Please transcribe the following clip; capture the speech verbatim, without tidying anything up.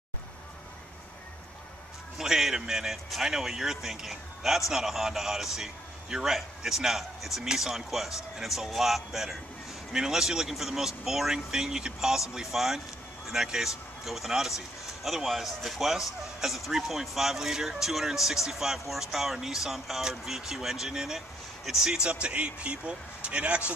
Wait a minute, I know what you're thinking. That's not a Honda Odyssey. You're right, it's not. It's a Nissan Quest, and it's a lot better. I mean, unless you're looking for the most boring thing you could possibly find, in that case, go with an Odyssey. Otherwise, the Quest has a three point five liter, two hundred sixty-five horsepower Nissan-powered V Q engine in it. It seats up to eight people. It actually